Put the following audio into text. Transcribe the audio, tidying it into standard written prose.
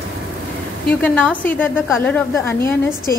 You can now see that the color of the onion is changing.